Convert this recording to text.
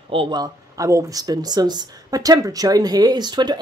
Oh, well, I've always been, since my temperature in here is 28.